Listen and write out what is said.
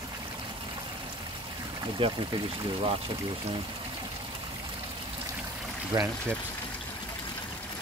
I definitely think we should do the rocks like you were saying. Granite chips.